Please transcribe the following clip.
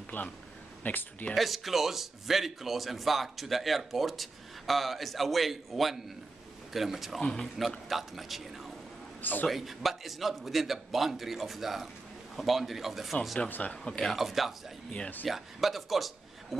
Plan next to the airport? It's close, very close, in fact, to the airport. It's away 1 kilometer only, not that much, you know, away. But it's not within the boundary of the free zone. Of DAFZA, okay. Yeah, of DAFZA, I mean. Yes. Yeah, but of course,